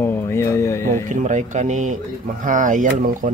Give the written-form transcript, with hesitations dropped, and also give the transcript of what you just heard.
Iya. Mungkin mereka nih menghayal.